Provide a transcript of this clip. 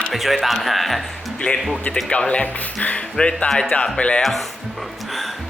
ไปช่วยตามหาเรดบูลกิจกรรมแรก ได้ตายจากไปแล้ว